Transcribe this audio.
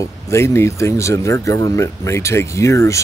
They need things, and their government may take years.